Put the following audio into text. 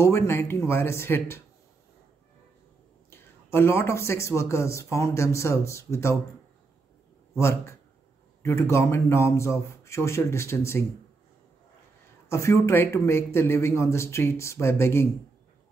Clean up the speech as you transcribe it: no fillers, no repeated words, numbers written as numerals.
COVID-19 virus hit, a lot of sex workers found themselves without work due to government norms of social distancing. A few tried to make their living on the streets by begging.